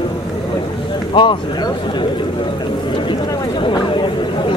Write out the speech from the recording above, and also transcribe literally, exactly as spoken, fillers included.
अँ।